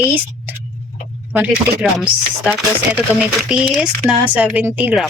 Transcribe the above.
Paste, 150 grams. Tapos, ito tomato paste na 70 grams.